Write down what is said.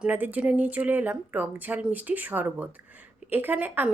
আপনাদের জন্য নিয়ে চলে এলাম টক ঝাল মিষ্টি শরবত। এখানে আমি